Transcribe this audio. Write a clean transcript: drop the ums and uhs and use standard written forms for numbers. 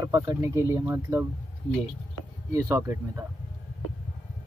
पकड़ने के लिए, मतलब ये सॉकेट में था।